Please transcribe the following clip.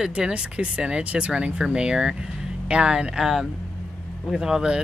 Dennis Kucinich is running for mayor, and with all the